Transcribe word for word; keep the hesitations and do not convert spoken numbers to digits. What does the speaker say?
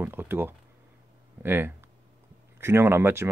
어, 뜨거. 예, 균형은 안 맞지만.